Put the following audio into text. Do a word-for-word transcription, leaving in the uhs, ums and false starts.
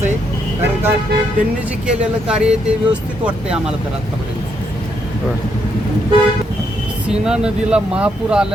आहे, कारण का त्यांनी जे केलेलं कार्य आहे ते व्यवस्थित वाटतंय आम्हाला तर आतापर्यंत. सीना नदीला महापूर आल्या.